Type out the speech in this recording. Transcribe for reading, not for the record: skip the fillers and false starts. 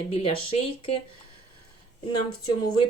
Біля шийки. Нам в цьому випадку.